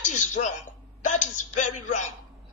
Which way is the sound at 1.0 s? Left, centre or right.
Left.